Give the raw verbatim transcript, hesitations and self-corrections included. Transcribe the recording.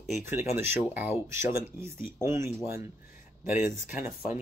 A critic on the show how Sheldon is the only one that is kind of funny.